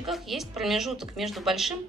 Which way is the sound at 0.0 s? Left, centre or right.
Centre.